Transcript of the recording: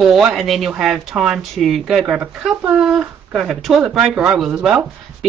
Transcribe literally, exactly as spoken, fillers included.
Four, and then you'll have time to go grab a cuppa, go have a toilet break, or I will as well.